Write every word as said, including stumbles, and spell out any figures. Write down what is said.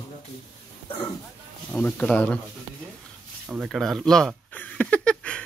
हाम्रो केटाहरू, हाम्रो केटाहरू ल।